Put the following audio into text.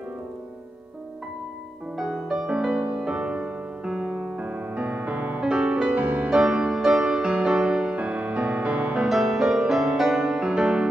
(no speech)